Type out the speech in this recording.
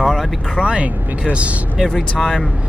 I'd be crying because every time